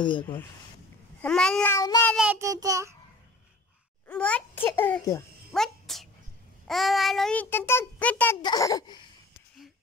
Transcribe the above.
એકવાર. અમારે લાવલા રહેતે તે. બટ. ક્યાં? બટ. અમારો.